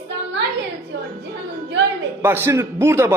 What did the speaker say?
Destanlar yaratıyor cihanın görmediği. Bak şimdi burada.